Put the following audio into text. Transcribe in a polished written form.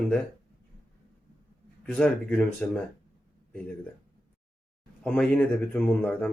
Güzel bir gülümseme belirdi. Ama yine de bütün bunlardan.